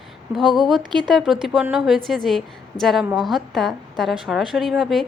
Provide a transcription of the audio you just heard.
ভগবদ্গীতায় প্রতিপন্ন হয়েছে যে যারা মহাত্মা তারা সরাসরিভাবে।